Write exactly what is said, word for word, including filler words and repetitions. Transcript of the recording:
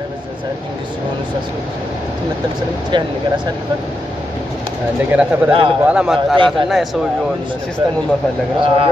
በዛን ሰዓት ድንገት ስለሆነ እሷ ልትመታም ስለምትችል ያን ነገር አሳልፈህ እንደገና ተበረደል በኋላ ማጣራትና የሰውየውን system ኡን መፈለግ ነው።